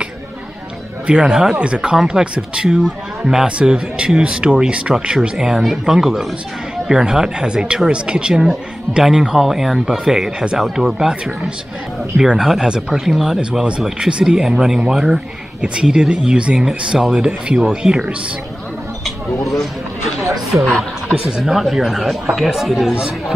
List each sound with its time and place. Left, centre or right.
1.0 s speech: centre
13.4 s speech: centre
19.0 s a sound: centre
20.5 s speech: right
21.4 s speech: centre